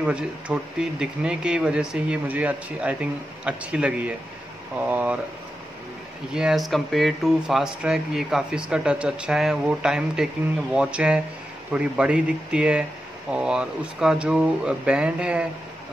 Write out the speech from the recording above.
वजह, छोटी दिखने की वजह से ही मुझे अच्छी, I think अच्छी लगी है। और ये as compare to Fastrack ये काफ़ी इसका टच अच्छा है। वो time taking watch है, थोड़ी बड़ी दिखती है और उसका जो बैंड है।